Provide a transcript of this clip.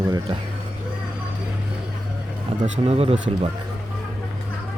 এটা আদর্শনগর রসুলবাগ।